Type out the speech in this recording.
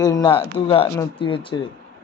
Nak tu gak നിർത്തി വെച്ചത്.